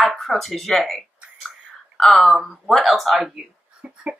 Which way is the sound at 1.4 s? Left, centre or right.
Centre.